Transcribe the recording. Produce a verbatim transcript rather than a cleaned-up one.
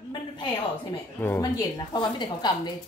มันแผ่ออกใช่ไหม มันเย็นนะเพราะว่าไม่แต่เขากำเลย